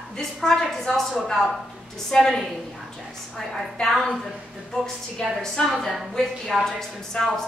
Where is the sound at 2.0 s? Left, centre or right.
Centre.